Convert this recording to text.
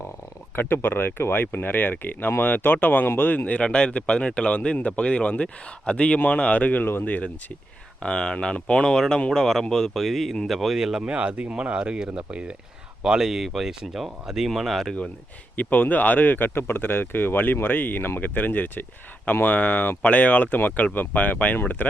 கட்டுப்படுறதுக்கு வாய்ப்பு நிறையா இருக்குது. நம்ம தோட்டம் வாங்கும்போது இந்த 2018 வந்து இந்த பகுதியில் வந்து அதிகமான அருகல் வந்து இருந்துச்சு. நான் போன வருடம் கூட வரும்போது இந்த பகுதி எல்லாமே அதிகமான அருகு இருந்த பகுதி தான். வாழை பயிர் செஞ்சோம், அதிகமான அருகு வந்து இப்போ வந்து அருகை கட்டுப்படுத்துறதுக்கு வழிமுறை நமக்கு தெரிஞ்சிருச்சு. நம்ம பழைய காலத்து மக்கள் பயன்படுத்துகிற.